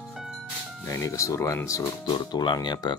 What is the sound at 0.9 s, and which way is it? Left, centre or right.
Speech, left.